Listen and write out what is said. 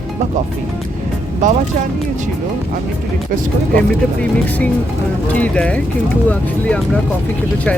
বা কফি। বাবা চা নিয়েছিল, আমি একটু রিকোয়েস্ট করে এমনিতে প্রি মিক্সিং টি দেয়, কিন্তু অ্যাকচুয়ালি আমরা কফি খেতে চাই।